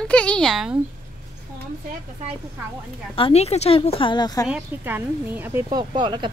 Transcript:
มันคืออีหยัง หอมแซ่บกระชายภูเขาอันนี้กะ อ๋อ นี่กระชายภูเขาเหรอคะ แซ่บคือกัน นี่เอาไปปอกๆ แล้วก็